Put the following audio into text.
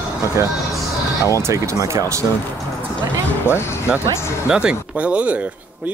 Okay. I won't take you to my couch then. What now? What? Nothing. What? Nothing. Well, hello there. What are you